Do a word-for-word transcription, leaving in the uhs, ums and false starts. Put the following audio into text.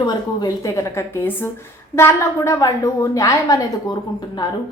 వరకు వెళ్తే కనుక కేసు, దానిలో కూడా వాళ్ళు న్యాయం అనేది కోరుకుంటున్నారు.